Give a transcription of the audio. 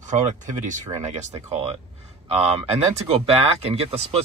Productivity screen, I guess they call it. And then to go back and get the split